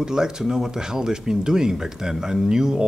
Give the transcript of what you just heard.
Would like to know what the hell they've been doing back then. I knew